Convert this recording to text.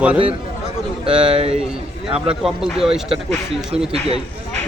আমাদের আমরা কম্বল দেওয়া স্টার্ট করছি শুরু থেকেই।